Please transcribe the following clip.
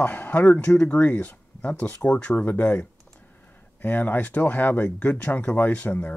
102 degrees. That's a scorcher of a day. And I still have a good chunk of ice in there.